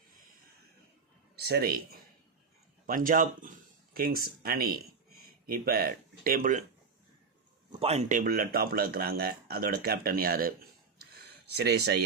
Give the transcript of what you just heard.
சரி, பஞ்சாப் கிங்ஸ் அணி இப்போ பாயிண்ட் டேபிளில் டாப்பில் இருக்கிறாங்க. அதோட கேப்டன் யார்? ஸ்ரேயஸ் ஐயர்.